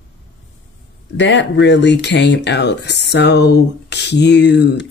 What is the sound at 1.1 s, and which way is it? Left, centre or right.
Speech, left.